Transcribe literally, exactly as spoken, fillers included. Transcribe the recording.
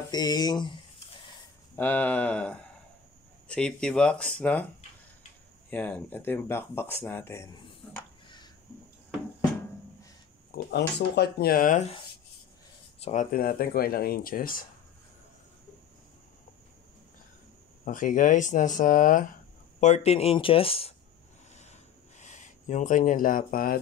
Ating uh, safety box, no? Yan, ito yung black box natin. Kung ang sukat niya, sukatin natin kung ilang inches. Okay guys, nasa fourteen inches yung kanyang lapad.